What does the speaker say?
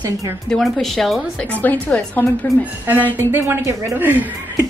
In here. They want to put shelves? Explain to us, home improvement. And then I think they want to get rid of it.